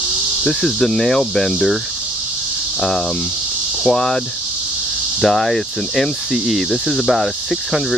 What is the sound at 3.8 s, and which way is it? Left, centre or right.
Speech, centre.